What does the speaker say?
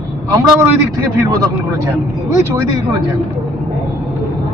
আমরা আবার ওই দিক থেকে ফিরবো, তখন কোনো জ্যাম নেই, বুঝেছো? ওই দিকে কোনো জ্যাম নেই।